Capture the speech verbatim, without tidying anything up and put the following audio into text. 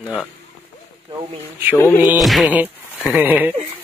No. Show me. Show me.